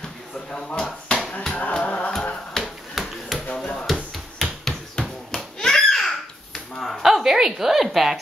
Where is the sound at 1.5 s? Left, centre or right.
Left.